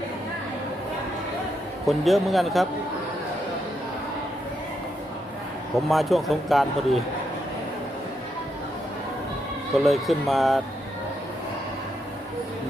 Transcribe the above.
คนเยอะเหมือนกันครับ ผมมาช่วงสงกรานต์พอดี ก็เลยขึ้นมา